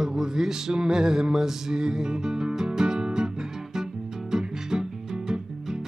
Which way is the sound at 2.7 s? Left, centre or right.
Centre.